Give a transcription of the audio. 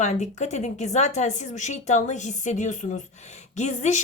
Dikkat edin ki zaten siz bu şeytanlığı hissediyorsunuz. Gizli.